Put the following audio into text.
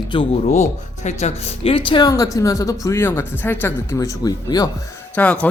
쪽으로 살짝 일체형 같으면서도 분리형 같은 살짝 느낌을 주고 있고요. 자,